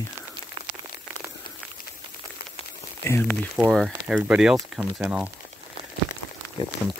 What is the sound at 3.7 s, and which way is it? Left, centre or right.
Speech, centre.